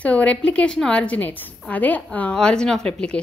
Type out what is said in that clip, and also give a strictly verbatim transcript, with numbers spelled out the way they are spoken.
So replication originates, అదే origin of replication.